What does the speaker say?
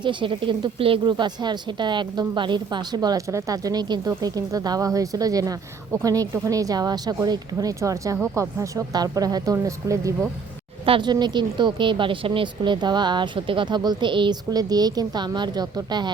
সেটাতে কিন্তু play group আছে, আর সেটা একদম বাড়ির পাশে বলা চলে। তার জন্যই কিন্তু ওকে কিন্তু দেওয়া হয়েছিল যে না, ওখানে একটুখানি যাওয়া আসা করে একটুখানি চর্চা হোক, অভ্যাস হোক, তারপরে হয়তো অন্য স্কুলে দিব। তার জন্য কিন্তু ওকে বাড়ির সামনে স্কুলে দেওয়া। আর সত্যি কথা বলতে এই স্কুলে দিয়েই কিন্তু আমার যতটা